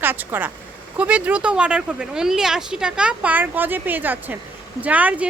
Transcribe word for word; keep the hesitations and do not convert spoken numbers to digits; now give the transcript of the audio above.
কাজ করা। খুবই দ্রুত অর্ডার করবেন। অনলি আশি টাকা পার গজে পেয়ে যাচ্ছেন। যার যে।